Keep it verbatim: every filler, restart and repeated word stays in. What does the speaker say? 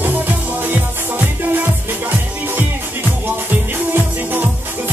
Mariage sans les dollars, mais pas invité, li pour rentrer, li pour manger.